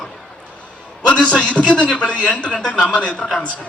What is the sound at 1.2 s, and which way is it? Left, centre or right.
A man's voice, left.